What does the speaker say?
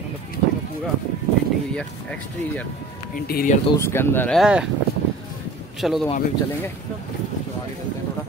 मतलब पीछे का पूरा interior, exterior, interior तो उसके अंदर है। चलो तो वहाँ पे भी चलेंगे, तो आगे चलते हैं थोड़ा।